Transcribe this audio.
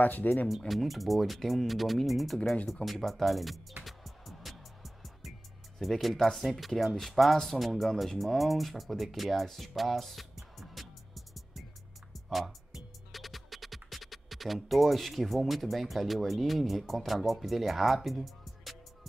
Dele é muito boa, ele tem um domínio muito grande do campo de batalha ali. Você vê que ele está sempre criando espaço, alongando as mãos para poder criar esse espaço. Ó. Tentou, esquivou muito bem Khalil ali, contra-golpe dele é rápido.